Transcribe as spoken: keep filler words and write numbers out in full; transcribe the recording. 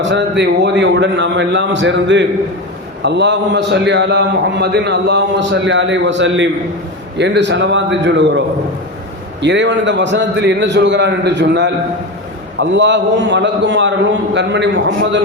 வசனத்தை ஓதியவுடன் நாம் எல்லாம் சேர்ந்து அல்லாஹும்ம ஸல்லி அலா முஹம்மதின் அல்லாஹும்ம ஸல்லி அலைஹி வஸல்லிம் என்று ஸலவாத்து சொல்கிறோம். இறைவன் இந்த வசனத்தில் என்ன சொல்கிறான் என்று சொன்னால், அல்லாஹுவும் மலக்குமார்களும் கண்மணி முஹம்மது.